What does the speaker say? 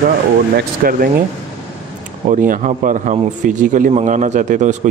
और नेक्स्ट कर देंगे। और यहाँ पर हम फिजिकली मंगाना चाहते हैं तो इसको।